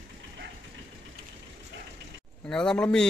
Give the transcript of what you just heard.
അങ്ങനെ നമ്മൾ മീൻ.